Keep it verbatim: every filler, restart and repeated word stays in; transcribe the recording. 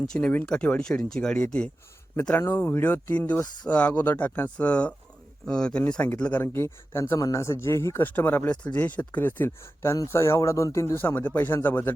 त्यांची नवीन काठीवाडी शेळींची गाडी येते. मित्रांनो, व्हिडिओ तीन दिवस अगोदर टाकण्याचं अ, त्यांनी सांगितलं, कारण की त्यांचं म्हणणं असं, जेही कस्टमर आपले असतील, जेही शेतकरी असतील, त्यांचा एवढा दोन तीन दिवसामध्ये पैशांचा बजेट.